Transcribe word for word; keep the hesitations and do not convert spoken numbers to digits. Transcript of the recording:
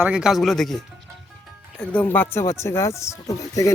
তার আগে গাছগুলো দেখি, একদম বাচ্চা বাচ্চা গাছ, ছোটো গাছ থেকে।